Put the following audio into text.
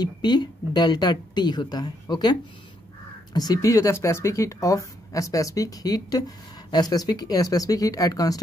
Cp delta T होता है। Okay, Cp जो होता है specific heat at constant।